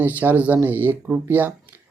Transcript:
4001 રૂપિયા.